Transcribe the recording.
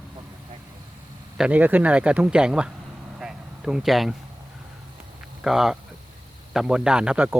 แต่นี่ก็ขึ้นอะไรก็ทุ่งแจงป่ะ ใช่ครับ ทุ่งแจง ก็ ตำบลด่านทับตะโก